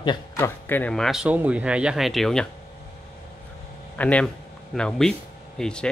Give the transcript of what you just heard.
Nha. Rồi cây này mã số 12 giá 2 triệu nha. Anh em nào biết thì sẽ.